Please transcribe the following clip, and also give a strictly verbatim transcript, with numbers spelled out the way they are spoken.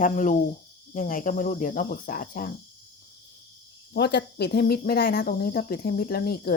ทำรูยังไงก็ไม่รู้เดี๋ยวต้องปรึกษาช่าง เพราะจะปิดให้มิดไม่ได้นะ ตรงนี้ถ้าปิดให้มิดแล้วนี่เกิด